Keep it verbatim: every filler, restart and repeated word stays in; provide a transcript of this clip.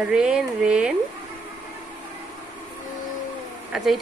Rain, rain. আচ্ছা।